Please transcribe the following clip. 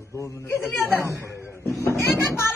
किस लिए दे? एक एक।